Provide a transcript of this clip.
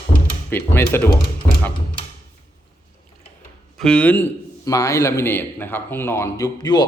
ปิดไม่สะดวกนะครับ พื้นไม้ลามิเนตนะครับ ห้องนอนยุบยวบ